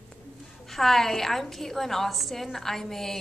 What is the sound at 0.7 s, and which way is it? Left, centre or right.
A woman's voice, centre.